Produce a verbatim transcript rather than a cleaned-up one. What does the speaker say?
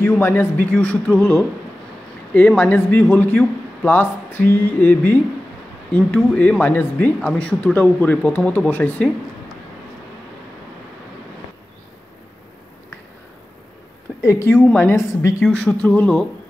Cube minus B cube সূত্র হলো A minus B whole cube plus three A B into A minus B. আমি সূত্রটা উপরে প্রথমত বসাইছি। A cube minus B cube সূত্র হলো।